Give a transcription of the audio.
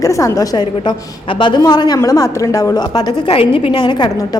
സന്തോഷമായിരിക്കും കേട്ടോ. അപ്പോൾ അത് മോറ നമ്മൾ മാത്രമേ ഉണ്ടാവുള്ളൂ. അപ്പോൾ അതൊക്കെ കഴിഞ്ഞ് പിന്നെ അങ്ങനെ കിടന്നു കേട്ടോ.